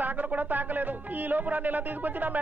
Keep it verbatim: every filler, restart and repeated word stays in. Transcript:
తాకడు కూడా తాకలేదు. ఈ లోపు నన్ను ఇలా తీసుకొచ్చి నా.